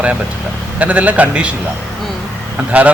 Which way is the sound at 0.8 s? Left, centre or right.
Right.